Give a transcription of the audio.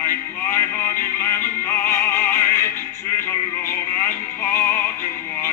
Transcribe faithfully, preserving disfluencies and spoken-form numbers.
My honey lamb and I sit alone and talk and watch.